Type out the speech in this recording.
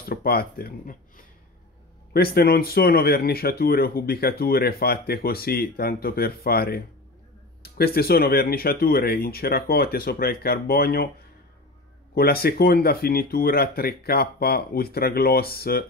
Pattern. Queste non sono verniciature o cubicature fatte così, tanto per fare. Queste sono verniciature in cerakote sopra il carbonio con la seconda finitura 3K Ultra Gloss.